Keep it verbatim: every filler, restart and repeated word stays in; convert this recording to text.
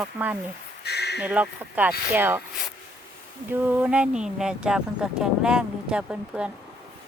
อกมานี่ นี่ล็อกผักกาดแก้ว อยู่ในนี่แหละจ้าเพิ่นก็แข็งแรงอยู่จ้าเพื่อนๆ